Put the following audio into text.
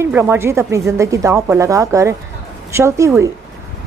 ब्रह्मजीत अपनी जिंदगी दांव पर लगाकर चलती हुई।